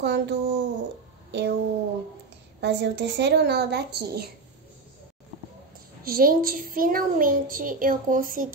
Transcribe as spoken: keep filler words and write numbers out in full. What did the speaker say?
Quando eu fazer o terceiro nó daqui. Gente, finalmente eu consegui.